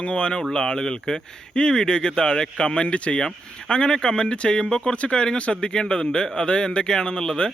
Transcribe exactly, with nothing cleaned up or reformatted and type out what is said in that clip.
വാങ്ങുവാനോ ഉള്ള ആളുകൾക്ക് ഈ വീഡിയോയ്ക്ക് താഴെ കമൻറ്റ് ചെയ്യാം. അങ്ങനെ കമൻറ്റ് ചെയ്യുമ്പോൾ കുറച്ച് കാര്യങ്ങൾ ശ്രദ്ധിക്കേണ്ടതുണ്ട്. അത് എന്തൊക്കെയാണെന്നുള്ളത്.